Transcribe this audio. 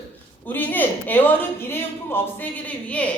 우리는 애월읍 일회용품 없애기를 위해.